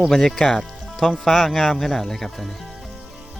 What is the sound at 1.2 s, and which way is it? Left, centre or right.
Speech, centre.